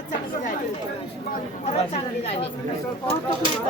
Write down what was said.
चांगली झाली, खरंच चांगली झाली. कौतुक नाही.